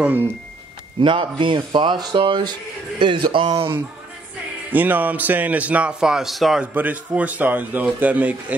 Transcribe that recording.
From not being 5 stars is, you know what I'm saying, it's not 5 stars, but it's 4 stars though, if that make